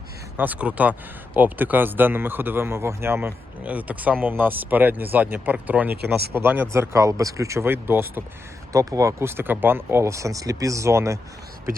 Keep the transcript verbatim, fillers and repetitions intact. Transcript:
У нас крута оптика з денними ходовими вогнями. Е, Так само в нас передні, задні парктроніки, у нас складання дзеркал, безключовий доступ, топова акустика Bang Olufsen, сліпі зони.